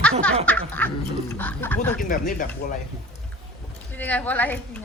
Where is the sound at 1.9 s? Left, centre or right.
Left.